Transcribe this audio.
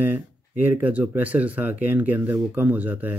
Air का जो pressure था कैन के अंदर वो कम हो जाता है।